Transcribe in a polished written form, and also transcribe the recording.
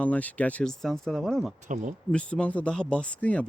Anlayış gerçi Hristiyanlıkta da var ama Tamam. Müslümanlıkta daha baskın ya.